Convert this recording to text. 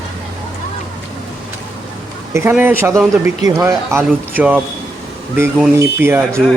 এখানে সাধারণত বিক্রি হয় আলুর চপ, বেগুনি, পেঁয়াজু।